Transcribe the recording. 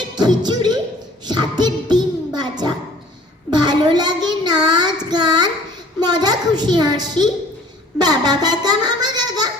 খিচুড়ি সাথে ডিম ভাজা। ভালো লাগে নাচ গান, মজা খুশি হাসি, বাবা কাকা মামা দাদা।